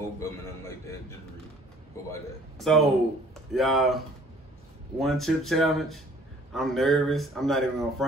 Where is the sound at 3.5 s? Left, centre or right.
Centre.